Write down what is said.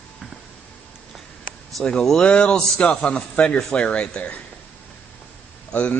It's like a little scuff on the fender flare right there. Other than